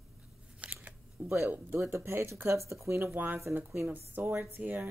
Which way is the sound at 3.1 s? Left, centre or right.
Right.